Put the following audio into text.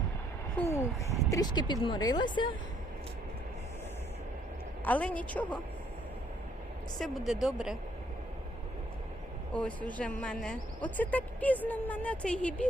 Фух, трішки підморилася, але нічого, все буде добре. Ось уже в мене. Оце так пізно в мене цей гібіскус.